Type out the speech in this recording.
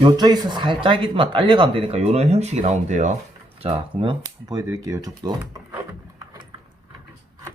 요쪽에서 살짝이만 딸려가면 되니까 요런 형식이 나오면 돼요. 자, 그러면 한번 보여드릴게요. 요쪽도.